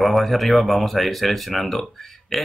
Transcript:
Abajo hacia arriba vamos a ir seleccionando.